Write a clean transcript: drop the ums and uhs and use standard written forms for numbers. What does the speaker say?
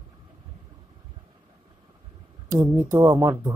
এমনিতেও আমার।